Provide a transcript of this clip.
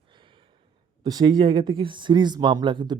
তো সেই জায়গা থেকে সিরিজ মামলা কিন্তু।